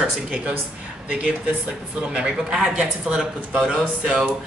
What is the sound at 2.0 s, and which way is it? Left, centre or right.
Speech, centre.